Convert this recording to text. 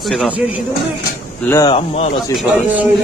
Sidi Ṛebbi. La, ɛemmar a Sidi Ṛebbi.